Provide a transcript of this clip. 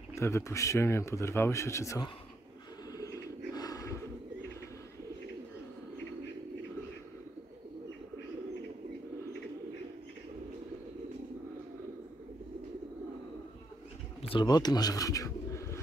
Te wypuściłem, nie wiem, poderwały się czy co? Z roboty może wrócił.